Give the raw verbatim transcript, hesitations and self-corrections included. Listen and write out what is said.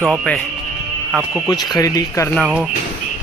Shop है, आपको कुछ खरीदी करना हो।